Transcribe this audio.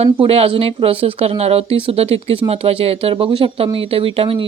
पण पुढे अजून एक प्रोसेस करणार आहोत, ती सुद्धा तितकीच महत्त्वाची आहे. तर बघू शकता, मी इथे विटामिन.